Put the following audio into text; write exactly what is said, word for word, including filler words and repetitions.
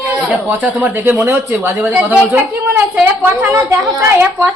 এটা পচা তোমার দেখে মনে হচ্ছে? বাজে বাজে কথা বলছো। দেখে কি মনে হচ্ছে? এ পচা না, দেখো তো, এ পচা।